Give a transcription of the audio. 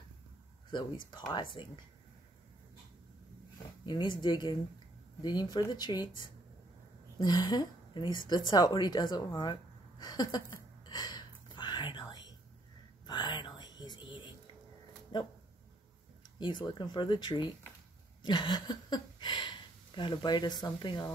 So he's pausing. And he's digging, digging for the treats. And he spits out what he doesn't want. Finally, finally, he's eating. Nope. He's looking for the treat. Got a bite of something else.